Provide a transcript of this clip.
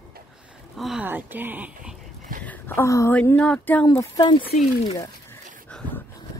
Ah, dang. Oh, it knocked down the fencing.